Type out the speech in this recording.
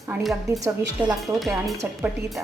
आणि अगदी चविष्ट लागतो ते आणि चटपटीत.